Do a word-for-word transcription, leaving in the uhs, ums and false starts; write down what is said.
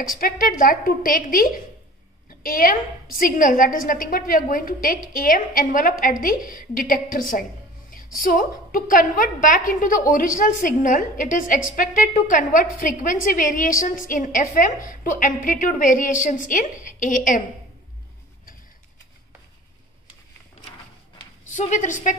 Expected that to take the A M signal, that is nothing but we are going to take A M envelope at the detector side. So to convert back into the original signal, it is expected to convert frequency variations in F M to amplitude variations in A M. So with respect